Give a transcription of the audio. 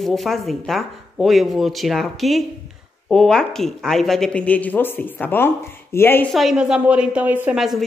Vou fazer, tá? Ou eu vou tirar aqui, ou aqui. Aí vai depender de vocês, tá bom? E é isso aí, meus amores. Então, esse foi mais um vídeo.